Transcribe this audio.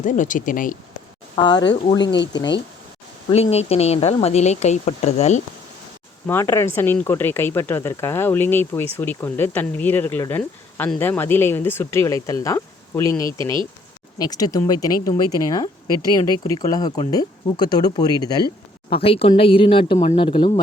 நொச்சித்திணை. 6 உளிங்கை திணை. உளிங்கை திணை என்றால் மதிலை கைப்பற்றுதல். மாற்றரசனின் கோட்டை கைப்பற்றுவதற்காக உளிங்கை பூவை சூடிக்கொண்டு தன் வீரர்களுடன் அந்த மதிலை சுற்றி வளைத்தல் தான் உளிங்கை திணை. நெக்ஸ்ட்டு தும்பை திணை. தும்பை திணைனா வெற்றியொன்றை குறிக்கோளாக கொண்டு ஊக்கத்தோடு போரிடுதல். பகை கொண்ட இரு நாட்டு மன்னர்களும்.